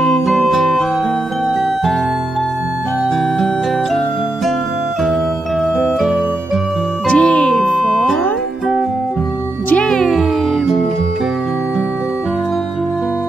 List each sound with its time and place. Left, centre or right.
0.3 s music: centre
7.1 s music: centre
7.5 s music: centre